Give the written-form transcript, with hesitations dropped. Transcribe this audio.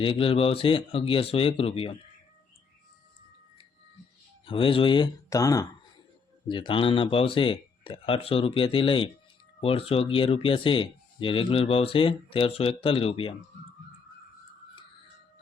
Regular ભાવ છે 1101 રૂપિયા. હવે જોઈએ ધાણા, જે ધાણાના ભાવ છે તે 800 રૂપિયાથી લઈ 1611 રૂપિયા છે, જે રેગ્યુલર ભાવ છે 1341 રૂપિયા.